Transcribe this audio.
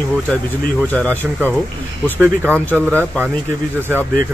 हो, चाहे बिजली हो, चाहे राशन का हो, उस पर भी काम चल रहा है। पानी के भी जैसे आप देख